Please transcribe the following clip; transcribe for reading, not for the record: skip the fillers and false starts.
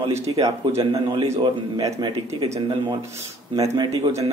Knowledge, ठीक है, आपको जनरल नॉलेज और मैथमेटिक, ठीक है, जनरल मैथमेटिक और जनरल।